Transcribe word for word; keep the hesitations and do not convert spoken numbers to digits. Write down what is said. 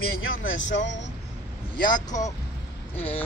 Wymienione są jako